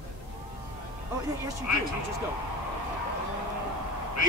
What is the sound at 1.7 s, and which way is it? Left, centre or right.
Speech, left.